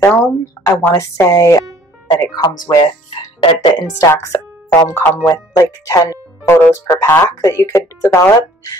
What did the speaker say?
Film. I want to say that it comes with, that the Instax film come with like 10 photos per pack that you could develop.